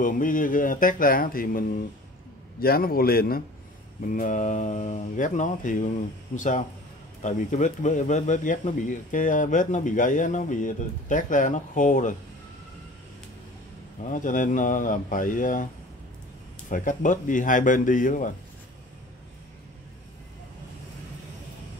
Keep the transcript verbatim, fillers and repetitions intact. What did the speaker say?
Vừa mới tét ra thì mình dán nó vô liền á, mình uh, ghép nó thì không sao, tại vì cái vết vết vết, vết ghép nó bị cái vết nó bị gãy á, nó bị tét ra nó khô rồi đó, cho nên là phải phải cắt bớt đi hai bên đi đó các bạn.